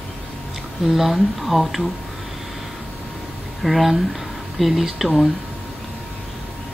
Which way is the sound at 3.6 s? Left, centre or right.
Centre.